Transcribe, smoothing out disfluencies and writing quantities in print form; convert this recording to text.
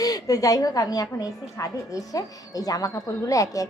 তো যাই হোক, আমি এখন এসেছি ছাদে, এসে এই জামা কাপড়গুলো একে একে।